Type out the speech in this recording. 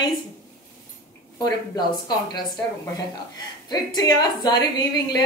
ஒரு பிளவுஸ் கான்ட்ராஸ்டா ரொம்ப அழகா பிரிட்டியா ஜரி வீவிங்ல.